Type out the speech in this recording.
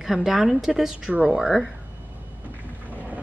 Come down into this drawer.